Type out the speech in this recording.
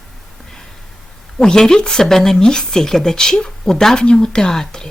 Уявіть себе на місці глядачів у давньому театрі.